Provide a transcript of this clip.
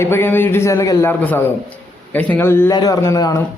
ഇപ്പോൾ game YouTube ചാനലിലേക്ക് എല്ലാവർക്കും സ്വാഗതം. ഗൈസ്, നിങ്ങളെല്ലാവരും അറിഞ്ഞെന്ന് കാണും.